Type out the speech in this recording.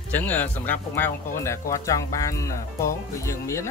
អញ្ចឹងសម្រាប់ពុកម៉ែបងប្អូនដែលគាត់ចង់បានពងគឺយើងមាន។